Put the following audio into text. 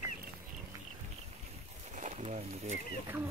Ni refu.